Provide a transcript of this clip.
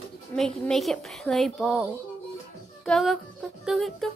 Make it play ball. Go, go, go, go, go, go.